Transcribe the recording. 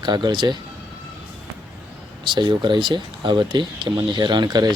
કાગળ છે, સહીઓ કરાઈ છે આ વતી કે મને હેરાન કરે.